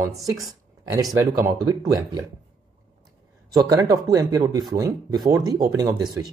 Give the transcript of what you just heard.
6, and its value come out to be 2 ampere. So a current of 2 ampere would be flowing before the opening of this switch.